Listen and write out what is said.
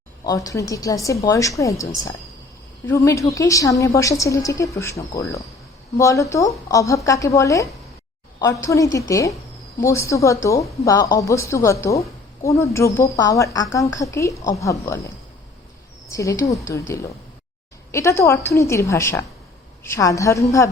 অর্থনীতি ক্লাসে বয়স্ক একজন স্যার রুমে ঢুকেই সামনে বসা ছেলেটিকে প্রশ্ন করল, বলো তো অভাব কাকে বলে? অর্থনীতিতে বস্তুগত বা অবস্তুগত কোনো দ্রব্য পাওয়ার আকাঙ্ক্ষাকেই অভাব বলে। ছেলেটি উত্তর দিল, এটা তো অর্থনীতির ভাষা। সাধারণভাবে।